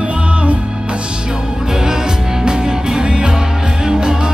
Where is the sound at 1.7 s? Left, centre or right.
Centre.